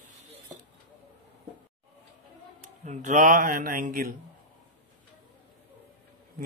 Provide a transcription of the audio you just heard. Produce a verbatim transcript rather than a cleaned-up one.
Draw an angle.